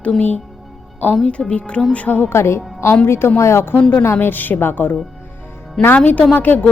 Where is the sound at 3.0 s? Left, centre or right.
Left.